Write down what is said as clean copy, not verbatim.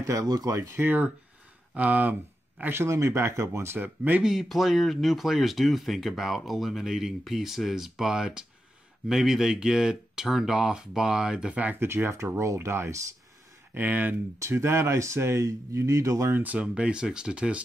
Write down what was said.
That look like here? Actually, let me back up one step. Maybe new players do think about eliminating pieces, but maybe they get turned off by the fact that you have to roll dice. And to that I say you need to learn some basic statistics.